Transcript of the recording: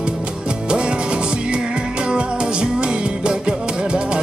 When I can see it in your eyes, you read that gonna die.